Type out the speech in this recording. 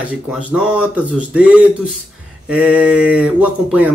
Com as notas, os dedos, o acompanhamento.